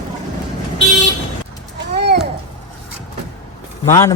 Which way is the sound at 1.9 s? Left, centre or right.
Right.